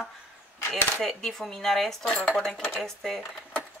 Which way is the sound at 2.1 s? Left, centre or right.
Left.